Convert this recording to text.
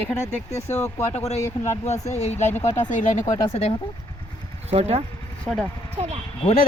এখানে দেখতেছো কয়টা করে এখানে লাড্ডু আছে? এই লাইনে কয়টা আছে, এই লাইনে কয়টা আছে দেখো তো। ছয়টা। ছয়টা। গুনে।